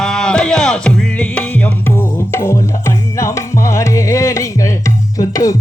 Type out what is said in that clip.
தயா சொல்லியம் பூ போல அண்ணம்மாரே நீங்கள் சுத்து.